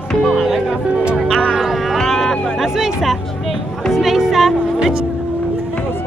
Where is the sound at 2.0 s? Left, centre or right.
Centre.